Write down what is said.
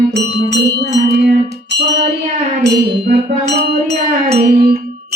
Krishna Krishna Hare Hare, Morya रे बाप्पा मोरया रे.